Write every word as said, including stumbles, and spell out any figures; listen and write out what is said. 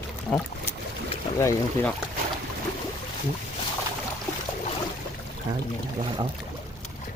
เอา ได้ยังพี่น้อง หาอยู่เนี่ยเอา.